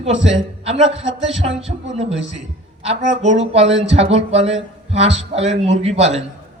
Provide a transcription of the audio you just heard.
করছে, আমরা খাদ্যে স্বয়ংসম্পূর্ণ হয়েছি। আপনারা গরু পালেন, ছাগল পালেন, হাঁস পালেন, মুরগি পালেন।